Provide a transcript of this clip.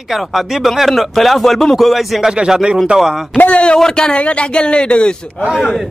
Karo haddii ban erno khilaaf walba makoogaysiin qashqashaadnay runta waha. Madeeyo warkaan hayga dhex gelinay, dhegayso.